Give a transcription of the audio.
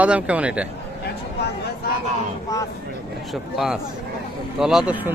দাম কেমন এটা? 105। তলা তো।